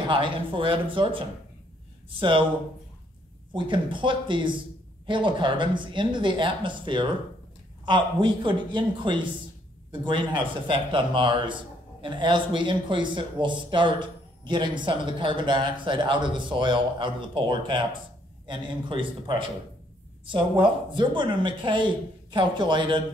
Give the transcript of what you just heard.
High infrared absorption. So we can put these halocarbons into the atmosphere. We could increase the greenhouse effect on Mars. And as we increase it, we'll start getting some of the carbon dioxide out of the soil, out of the polar caps, and increase the pressure. So, well, Zurbriggen and McKay calculated